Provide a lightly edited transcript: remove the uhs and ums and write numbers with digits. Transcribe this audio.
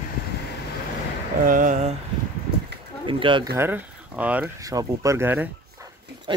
इनका घर और शॉप ऊपर घर है।